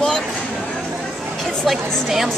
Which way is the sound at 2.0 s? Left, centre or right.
Centre.